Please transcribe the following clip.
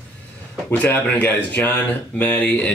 What's happening, guys? John, Maddie, and